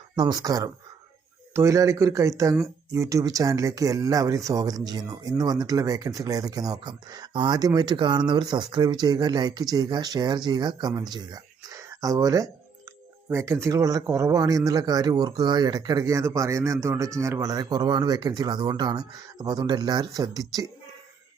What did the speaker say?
നമസ്കാരം, തൊഴിലാളിക്കൊരു കൈത്താങ് യൂട്യൂബ് ചാനലിലേക്ക് എല്ലാവരെയും സ്വാഗതം ചെയ്യുന്നു. ഇന്ന് വന്നിട്ടുള്ള വേക്കൻസികൾ ഏതൊക്കെ നോക്കാം. ആദ്യമായിട്ട് കാണുന്നവർ സബ്സ്ക്രൈബ് ചെയ്യുക, ലൈക്ക് ചെയ്യുക, ഷെയർ ചെയ്യുക, കമൻറ്റ് ചെയ്യുക. അതുപോലെ വേക്കൻസികൾ വളരെ കുറവാണ് എന്നുള്ള കാര്യം ഓർക്കുക. ഇടയ്ക്കിടയ്ക്ക് അത് പറയുന്നത് എന്തുകൊണ്ടെന്ന് വെച്ച് കഴിഞ്ഞാൽ വളരെ കുറവാണ് വേക്കൻസികൾ, അതുകൊണ്ടാണ്. അപ്പോൾ അതുകൊണ്ട് എല്ലാവരും ശ്രദ്ധിച്ച്.